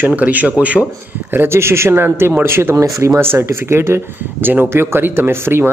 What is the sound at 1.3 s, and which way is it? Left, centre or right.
Speech, right.